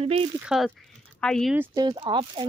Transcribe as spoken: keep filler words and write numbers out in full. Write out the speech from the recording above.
Because I used those up and.